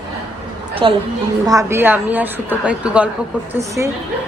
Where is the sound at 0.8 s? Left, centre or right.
Centre.